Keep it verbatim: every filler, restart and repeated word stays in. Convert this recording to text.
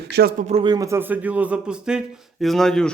Зараз спробуємо це все діло запустити із Надюшкою.